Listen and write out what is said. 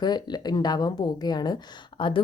ഉണ്ടാവാൻ പോവുകയാണ്. അത്.